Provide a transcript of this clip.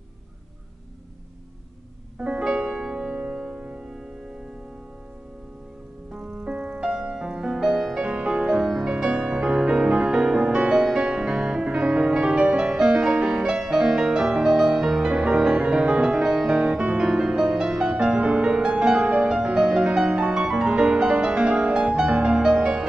(no speech)